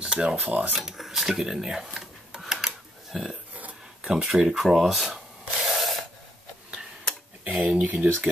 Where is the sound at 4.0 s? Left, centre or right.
Centre.